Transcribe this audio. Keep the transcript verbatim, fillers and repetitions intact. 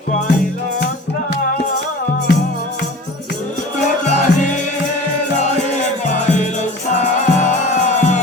Pile. দুষ্ট তাহে রয়ে পাইল।